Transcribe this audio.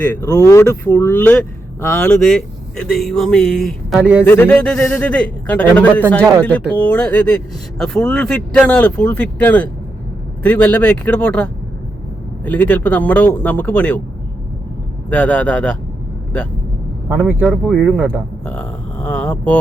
Road full ആള് ദേ ദൈവമേ. ദേ, ദേ, ദേ, ദേ, ദേ, ദേ, ദേ, കണ്ട, കണ്ട, 85 സൈഡില് പോണ ദേ, ദേ, അത് ഫുൾ ഫിറ്റാണ് ആള്, ഫുൾ ഫിറ്റാണ്. ഇത്തിരി മെല്ലെ ബാക്കിൽ കൂടെ പോട്ടാ, അല്ലെങ്കിൽ ചിലപ്പോ നമുക്ക് പണിയാവും. ഇതാ അതാ അതാ അതാ ഇതാ. ആണ് മിക്കവാറും ഇപ്പൊ വീഴും കേട്ടാ. ആ.